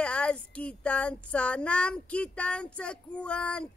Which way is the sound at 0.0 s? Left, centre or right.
Centre.